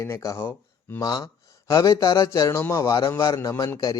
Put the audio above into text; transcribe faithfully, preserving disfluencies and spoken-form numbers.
કહો, માં, હવે તારા ચરણોમાં વારંવાર નમન કરી.